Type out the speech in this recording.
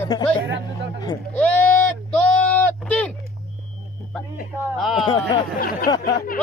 एक, दो, तिन।